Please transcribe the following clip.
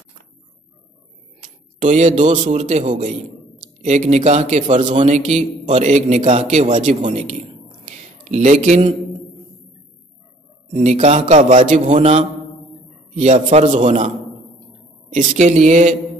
तो ये दो सूरतें हो गई, एक निकाह के फ़र्ज़ होने की और एक निकाह के वाजिब होने की। लेकिन निकाह का वाजिब होना या फ़र्ज़ होना, इसके लिए।